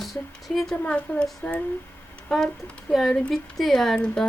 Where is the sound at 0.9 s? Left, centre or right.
Centre.